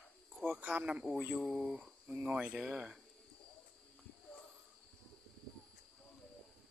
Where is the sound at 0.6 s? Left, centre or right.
Right.